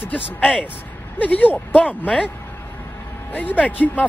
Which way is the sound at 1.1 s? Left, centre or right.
Left.